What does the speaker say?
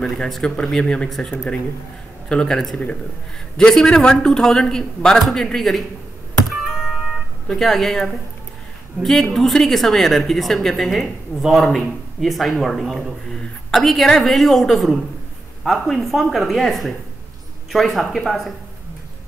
में लिखा है, इसके ऊपर भी अभी हम एक सेशन करेंगे। चलो करेंसी पे करते हैं। जैसे ही मैंने 12,000 की 1200 की एंट्री करी तो क्या आ गया यहाँ पे, ये एक दूसरी किस्म है एरर की जिसे हम कहते हैं वार्निंग। ये साइन वार्निंग है। अब ये कह रहा है value out of rule, आपको इन्फॉर्म कर दिया है इसने, चॉइस आपके पास है।